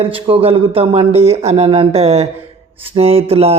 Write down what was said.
నేర్చుకోగలుగుతామండి అని అంటే స్నేహితుల.